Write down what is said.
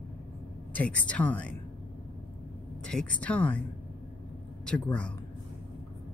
Takes time. Takes time to grow.